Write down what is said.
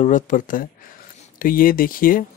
ज़रूरत पड़ता है। तो ये देखिए।